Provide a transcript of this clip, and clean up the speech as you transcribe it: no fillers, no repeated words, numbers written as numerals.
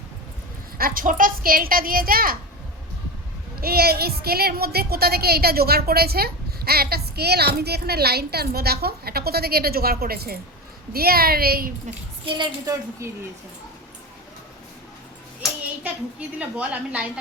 আর ছোট স্কেলটা দিয়ে যা। এই এই স্কেলের মধ্যে কোথা থেকে এইটা জোগাড় করেছে? হ্যাঁ, একটা স্কেল, আমি যে এখানে লাইন টানবো, দেখো একটা কোথা থেকে এটা জোগাড় করেছে, দিয়ে আর এই স্কেলের ভিতরে ঢুকিয়ে দিয়েছে। এইটা ঢুকিয়ে দিলে বল আমি লাইনটা।